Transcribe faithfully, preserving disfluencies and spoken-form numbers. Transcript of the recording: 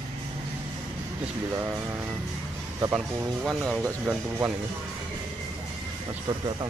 Ini sembilan delapan puluhan kalau enggak sembilan puluhan ini. Masih baru datang.